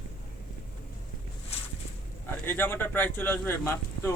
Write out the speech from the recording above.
আর এই জামাটার প্রাইস চলে আসবে মাত্র